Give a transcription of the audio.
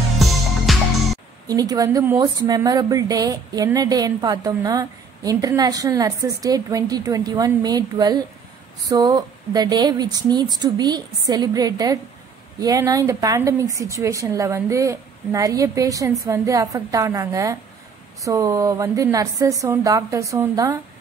இன்னைக்கு வந்து most memorable day. என்ன டேன்னு பார்த்தோம்னா International Nurses Day 2021 May 12. So the day which needs to be celebrated. ஏன்னா இந்த பேண்டமிக் சுச்சுவேஷனில் வந்து நிறைய பேஷண்ட்ஸ் வந்து அஃபெக்ட் ஆனாங்க. ஸோ வந்து நர்சஸும் டாக்டர்ஸும் தான்.